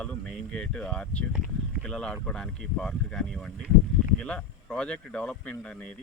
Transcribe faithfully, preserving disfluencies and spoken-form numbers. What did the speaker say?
Main gate, arch, పిల్లలు ఆడుకోవడానికి park కానివ్వండి, ఇలా ప్రాజెక్ట్ డెవలప్మెంట్ అనేది.